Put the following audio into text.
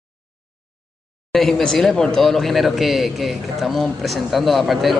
Invencible por todos los géneros que estamos presentando, aparte de los